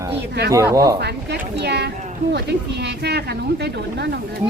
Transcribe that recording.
เจวอ ฝันจักเทียหูจังสีให้ค่าขนมแต่โดนเนาะน้องเอิญ